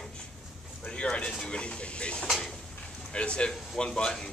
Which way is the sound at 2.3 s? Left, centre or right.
Centre.